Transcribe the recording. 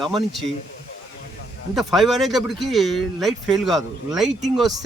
గమనించి అంటే 5 అనేటప్పటికి లైట్ ఫెయిల్ కాదు, లైటింగ్ వస్తే.